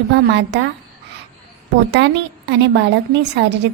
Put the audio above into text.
માતા પોતાની અને બાળકની સારી રીતે.